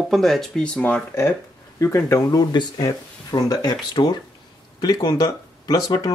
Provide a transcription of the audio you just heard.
Open the HP Smart app. You can download this app from the App Store. Click on the plus button.